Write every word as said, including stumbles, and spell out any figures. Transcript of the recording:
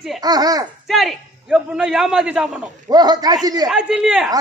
ஆஹா. சரி, எப்படின்னா ஏமாத்தி சாப்பிடணும். ஓஹோ, காசு இல்லையே. காசு இல்லையே.